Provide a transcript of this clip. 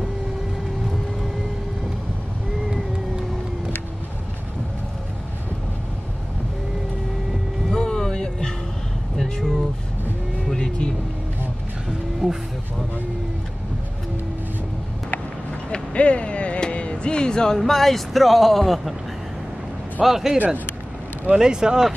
نشوف كوليتي. اوف. زيزو المايسترو، وأخيرا وليس آخر.